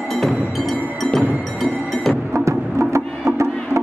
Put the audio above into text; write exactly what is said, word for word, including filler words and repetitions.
(no speech)